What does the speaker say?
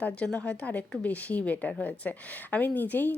তার জন্য হয়তো আরেকটু বেশিই বেটার হয়েছে। আমি নিজেই।